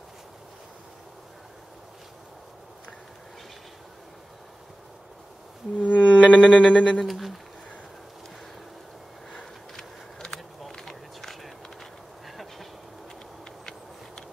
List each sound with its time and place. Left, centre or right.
5.8 s music: left
6.5 s speech: left
7.1 s speech: centre
9.3 s a sound: centre
10.7 s run: centre
12.3 s train: centre